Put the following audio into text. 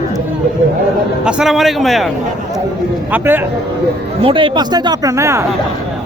আসসালামু আলাইকুম ভাইয়া, আপনি মোটে এই পাঁচটাই তো আপনার না?